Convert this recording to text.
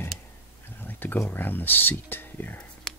And I like to go around the seat here.